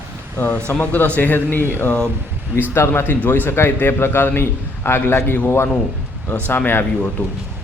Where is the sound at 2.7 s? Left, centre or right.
Left.